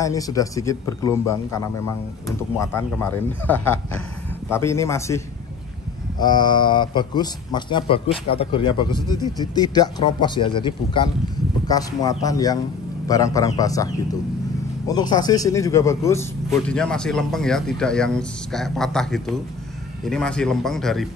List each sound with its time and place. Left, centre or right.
0.0 s a man's voice: centre
14.9 s speech: centre